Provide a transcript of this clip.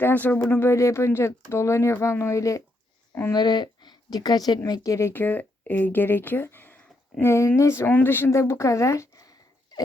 Sonra bunu böyle yapınca dolanıyor falan, öyle onlara dikkat etmek gerekiyor. Neyse, onun dışında bu kadar.